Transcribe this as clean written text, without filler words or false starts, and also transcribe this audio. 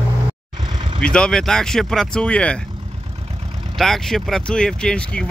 Widzowie, tak się pracuje. Tak się pracuje w ciężkich